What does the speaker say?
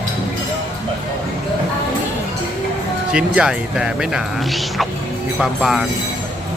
ชิ้นใหญ่แต่ไม่หนา มีความบาง